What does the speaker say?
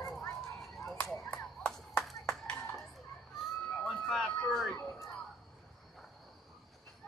1-5-3.